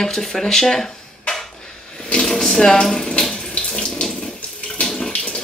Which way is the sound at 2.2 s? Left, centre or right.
Centre.